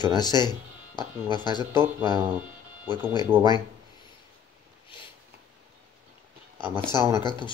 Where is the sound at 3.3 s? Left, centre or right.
Centre.